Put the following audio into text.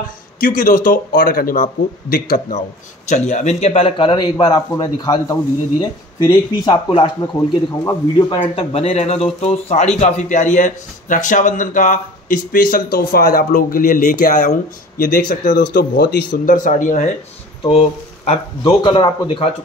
क्योंकि दोस्तों ऑर्डर करने में आपको दिक्कत ना हो। चलिए अब इनके पहले कलर एक बार आपको मैं दिखा देता हूँ धीरे धीरे, फिर एक पीस आपको लास्ट में खोल के दिखाऊंगा। वीडियो पर एंड तक बने रहना दोस्तों। साड़ी काफ़ी प्यारी है, रक्षाबंधन का स्पेशल तोहफा आज आप लोगों के लिए लेके आया हूँ। ये देख सकते हैं दोस्तों, बहुत ही सुंदर साड़ियाँ हैं। तो अब दो कलर आपको दिखा चुका।